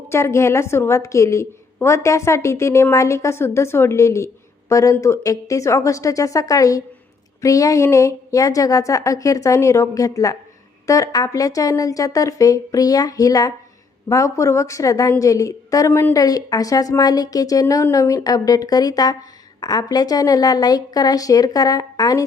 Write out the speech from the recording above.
उपचार घ्यायला सुरुवात केली व त्यासाठी तिने मालिकासुद्धा सोडलेली. परंतु 31 ऑगस्टच्या सकाळी प्रिया हिने या जगाचा अखेरचा निरोप घेतला. तर आपल्या चॅनलच्या तर्फे प्रिया हिला भावपूर्वक श्रद्धांजली. तर मंडळी, अशाच मालिकेचे नवनवीन अपडेटकरिता आपल्या चॅनलला लाईक करा, शेअर करा आणि.